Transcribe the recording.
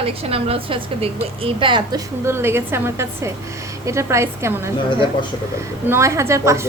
Collection আমরা হচ্ছে আজকে দেখবো। এটা এত সুন্দর লেগেছে আমার কাছে। এটা প্রাইস কেমন আসবে? 9500 টাকা। 9500।